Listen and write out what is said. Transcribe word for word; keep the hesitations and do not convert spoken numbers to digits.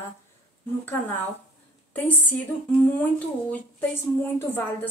No canal. Tem sido muito úteis, muito válidas.